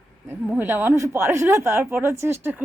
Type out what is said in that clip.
মহিলা মানুষ পারে না, তারপরও চেষ্টা।